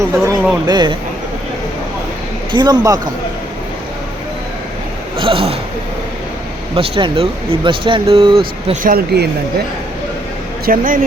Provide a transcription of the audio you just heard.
దూరంలో ఉండే కీలంబాకం bus stand. ఈ bus stand speciality ఏంటంటే చెన్నై.